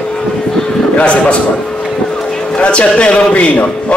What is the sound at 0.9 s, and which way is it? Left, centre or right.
Speech, left.